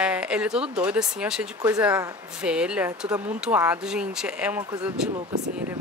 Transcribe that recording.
Ele é todo doido, assim, ó, cheio de coisa velha, tudo amontoado, gente. É uma coisa de louco, assim, ele é